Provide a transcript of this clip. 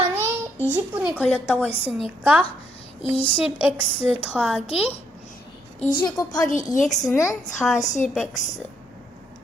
20분이 걸렸다고 했으니까 20x 더하기 20 곱하기 2x는 40x.